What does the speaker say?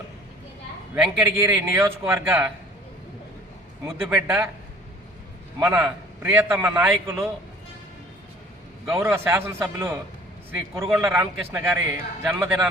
వెంకటగిరి నియోజకవర్గ ముద్దుబిడ్డ, మన ప్రియతమ నాయకులు, గౌరవ శాసనసభ్యులు శ్రీ కురుగొండ్ల రామకృష్ణ గారి జన్మదినాన్ని.